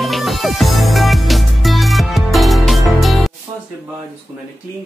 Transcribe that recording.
First डिब्बा जिसको मैंने क्लीन।